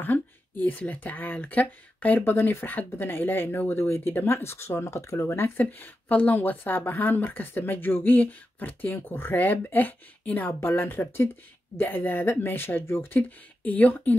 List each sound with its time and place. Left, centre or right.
0.7 s speech: left
5.6 s speech: left